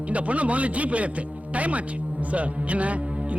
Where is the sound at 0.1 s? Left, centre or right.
Right.